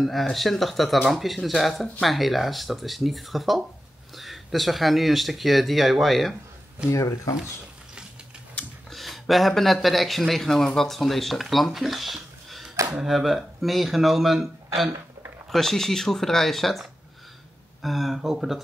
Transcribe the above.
Sint dacht dat daar lampjes in zaten, maar helaas, dat is niet het geval. Dus we gaan nu een stukje DIY'en. Hier hebben we de krant. We hebben net bij de Action meegenomen wat van deze lampjes. We hebben meegenomen een precisie schroevendraaier set. Hopen dat